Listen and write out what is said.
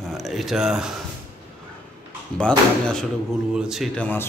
এটা বাদ, আমি আসলে ভুল বলেছি, এটা।